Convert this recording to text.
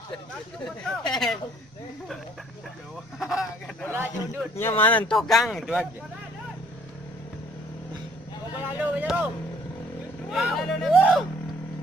Nyaman togang itu aja.